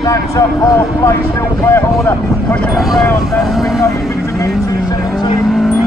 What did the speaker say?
That's a fourth place, still Claire Horner pushing around as we go into 272.